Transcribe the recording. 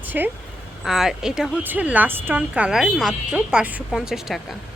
আর এটা হচ্ছে last on colour, মাত্র 550 টাকা।